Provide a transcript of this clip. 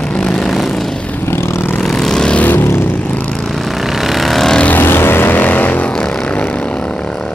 (no speech)